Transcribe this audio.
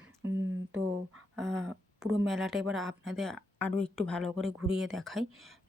তো পুরো মেলাটা এবার আপনাদের আরও একটু ভালো করে ঘুরিয়ে দেখাই।